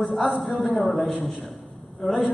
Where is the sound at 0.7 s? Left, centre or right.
Centre.